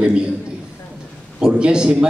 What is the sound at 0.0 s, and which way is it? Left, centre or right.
Speech, centre.